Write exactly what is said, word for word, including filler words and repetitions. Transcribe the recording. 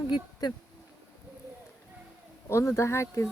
Gittim. Onu da herkes.